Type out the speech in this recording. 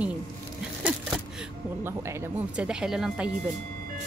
والله اعلم. ومبتدا حلالا طيبا.